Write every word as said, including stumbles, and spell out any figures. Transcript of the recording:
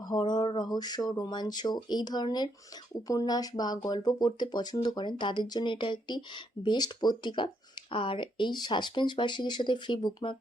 Horror, রহস্য, রোমাঞ্চ এই ধরনের উপন্যাস বা গল্প পড়তে পছন্দ করেন, তাদের জন্য এটা একটি বেস্ট পত্রিকা। আর এই সাসপেন্স বার্ষিকীর সাথে ফ্রি বুকমার্ক।